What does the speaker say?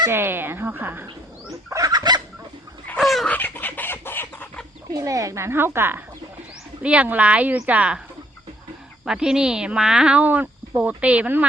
แจ้เฮาค่ะ ที่แรกนั้นเฮากะ เลี้ยงหลายอยู่จ้ะ บัดที่นี่หมาเฮาโปเตมันม